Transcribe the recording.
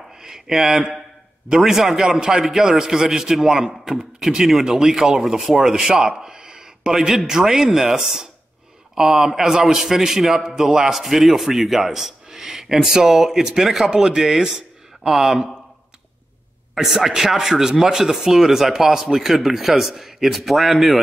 And the reason I've got them tied together is because I just didn't want them continuing to leak all over the floor of the shop. But I did drain this as I was finishing up the last video for you guys. And so it's been a couple of days. I captured as much of the fluid as I possibly could because it's brand new.